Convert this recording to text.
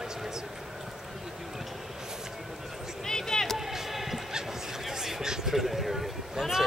Spencer.